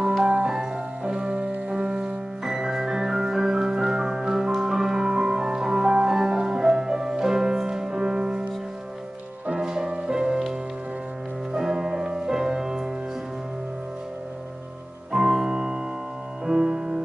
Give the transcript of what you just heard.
(no speech)